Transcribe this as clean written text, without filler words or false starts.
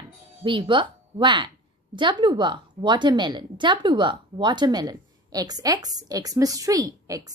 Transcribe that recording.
V, W, van. W, W, watermelon. W, W, watermelon. X, X, Xmas tree. X,